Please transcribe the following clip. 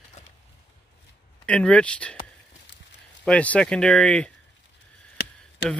Enriched by a secondary event.